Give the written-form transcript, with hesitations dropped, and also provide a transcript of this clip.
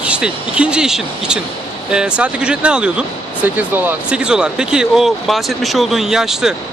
İş değil. İkinci işin için saatlik ücret ne alıyordun? 8 dolar. 8 dolar. Peki o bahsetmiş olduğun yaşlı.